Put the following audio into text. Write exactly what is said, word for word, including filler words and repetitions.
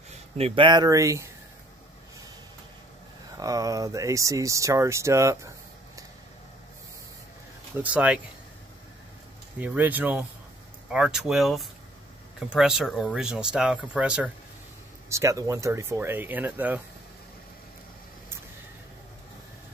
New battery. Uh, the A C's charged up. Looks like the original R twelve compressor or original style compressor. It's got the one thirty-four A in it though.